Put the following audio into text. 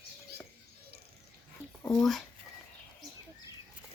โอ้ย